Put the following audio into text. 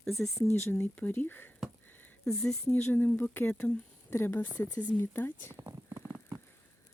Засніжений поріг з засніженим букетом. Треба все це змітати.